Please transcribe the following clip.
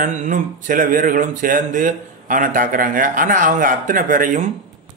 இன்னும் சில வீரர்களும் சேர்ந்து அவனை தாக்குறாங்க. ஆனால் அவங்க அத்தனை பேரையும்.